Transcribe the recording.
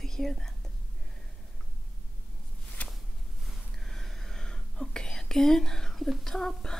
To hear that. Okay, again, the top.